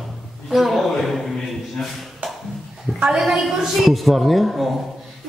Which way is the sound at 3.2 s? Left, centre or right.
Centre.